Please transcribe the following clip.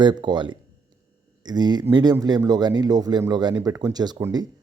వేపుకోవాలి. ఇది మీడియం ఫ్లేమ్లో కానీ లో ఫ్లేమ్లో కానీ పెట్టుకొని చేసుకోండి.